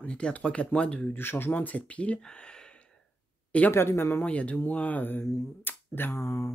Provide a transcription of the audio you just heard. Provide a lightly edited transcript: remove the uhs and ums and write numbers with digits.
On était à 3-4 mois du changement de cette pile. Ayant perdu ma maman il y a 2 mois d'un